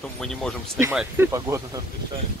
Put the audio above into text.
Мы не можем снимать, погода нам мешает.